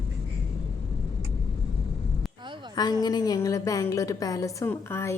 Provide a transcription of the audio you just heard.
അങ്ങനെ ഞങ്ങൾ ബാംഗ്ലൂർ പാലസും ആ.